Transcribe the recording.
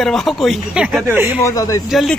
करवाओ कोई। दिक्कतें हो रही है बहुत ज्यादा इससे। जल्दी।